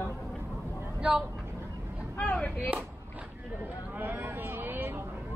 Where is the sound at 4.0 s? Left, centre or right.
Right.